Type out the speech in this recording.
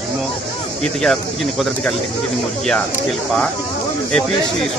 είτε για γενικότερα την καλλιτεχνική δημιουργία κλπ. Επίσης,